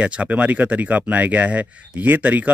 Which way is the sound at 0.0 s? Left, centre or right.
Centre.